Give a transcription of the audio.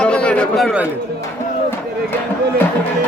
काढून राहिले.